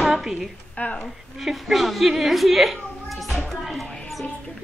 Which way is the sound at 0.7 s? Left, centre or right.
Left.